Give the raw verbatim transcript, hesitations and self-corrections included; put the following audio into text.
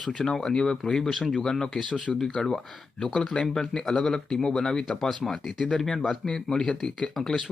સૂચનાઓ અન્વયે પ્રોહિબિશન જુગારના કેસો શોધી કાઢવા લોકલ ક્રાઇમ બ્રાન્ચની અલગ અલગ ટીમો બનાવી તપાસમાં હતી. તે દરમિયાન બાતમી મળી હતી કે અંકલેશ્વર.